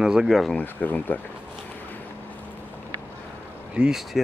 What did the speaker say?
Загаженный, скажем так. Листья.